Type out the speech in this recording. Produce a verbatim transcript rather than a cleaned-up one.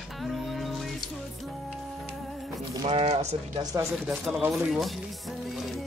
তোমাৰ আছে ভিডাষ্টা আছে, ভিডাষ্টা লগাব লাগিব।